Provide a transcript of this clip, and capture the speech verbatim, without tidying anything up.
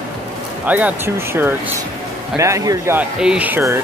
I got two shirts. Matt here got a shirt.